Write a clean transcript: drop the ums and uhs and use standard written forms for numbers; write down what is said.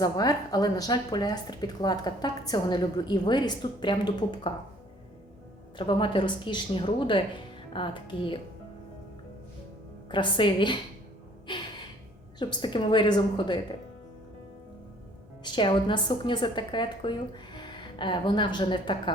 Верх, але, на жаль, поліестер підкладка. Так цього не люблю. І виріс тут прямо до пупка. Треба мати розкішні груди, такі красиві, щоб з таким вирізом ходити. Ще одна сукня з етикеткою. Вона вже не така.